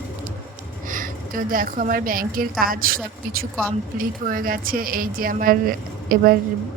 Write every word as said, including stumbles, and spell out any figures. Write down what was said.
তো দেখো, আমার ব্যাংকের কাজ সব কিছু কমপ্লিট হয়ে গেছে। এই যে আমার এবার।